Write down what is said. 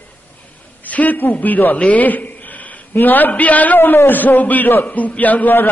ဆေးကုပြီးတော့လေ ငါပြန်တော့မယ်ဆိုပြီးတော့ သူပြန်သွားတာ။